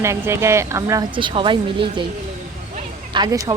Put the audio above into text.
এক জায়গায় আমরা হচ্ছে সবাই মিলেই যাই। আগে সবাই।